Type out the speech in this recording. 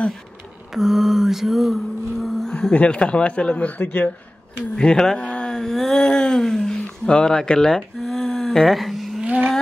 നിങ്ങൾ തമാശ എല്ലാം നിർത്തിക്കോ, നിങ്ങളെ ഓവറാക്കല്ലേ. ഏ?